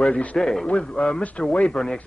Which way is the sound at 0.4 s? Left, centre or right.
Centre.